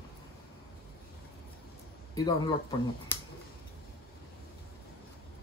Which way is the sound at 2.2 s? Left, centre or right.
Centre.